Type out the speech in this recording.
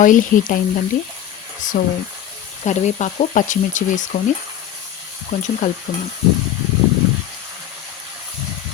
Oil heat అయిందండి. So కరివేపాకు, పచ్చిమిర్చి వేసుకొని కొంచెం కలుపుకుందాం.